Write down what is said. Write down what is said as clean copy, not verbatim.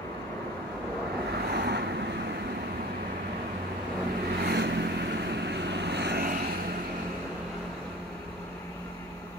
(no speech)